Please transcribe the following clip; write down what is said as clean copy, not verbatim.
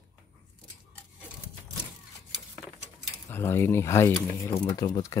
Kalau ini high, ini rumput-rumput.